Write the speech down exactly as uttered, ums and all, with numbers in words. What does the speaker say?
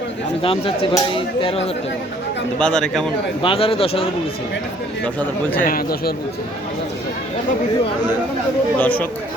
আমি দাম চাচ্ছি ভাই তেরো হাজার টাকা। কিন্তু বাজারে কেমন? বাজারে দশ হাজার বলেছে। দশ হাজার বলছে? হ্যাঁ, দশ হাজার বলছে। দর্শক।